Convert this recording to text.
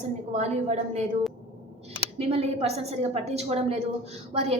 మీకు వాల్యూ ఇవ్వడం లేదు. మిమ్మల్ని ఈ పర్సన్ సరిగా పట్టించుకోవడం లేదు. వారు.